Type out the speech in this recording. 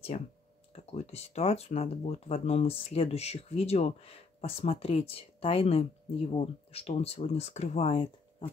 Какую-то ситуацию. Надо будет в одном из следующих видео посмотреть тайны его, что он сегодня скрывает.